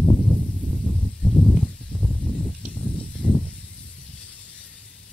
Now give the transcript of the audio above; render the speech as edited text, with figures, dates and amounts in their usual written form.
(no speech)